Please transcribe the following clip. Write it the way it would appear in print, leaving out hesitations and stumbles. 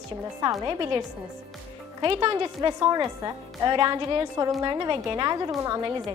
İletişimde sağlayabilirsiniz. Kayıt öncesi ve sonrası öğrencilerin sorunlarını ve genel durumunu analiz.